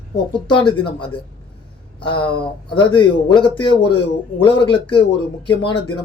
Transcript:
புத்தாண்டு தினம் அது. அதாவது உலகத்தையே ஒரு உழவர்களுக்கு ஒரு முக்கியமான தினம்.